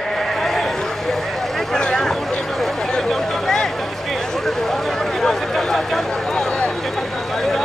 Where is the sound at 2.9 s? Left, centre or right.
Centre.